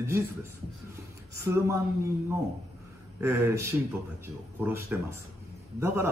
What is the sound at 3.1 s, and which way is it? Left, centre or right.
Speech, centre.